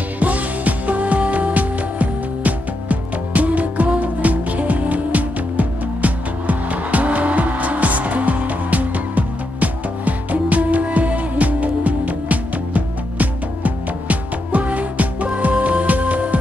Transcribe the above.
White bird in a golden cage, I want to stay in the rain. White bird.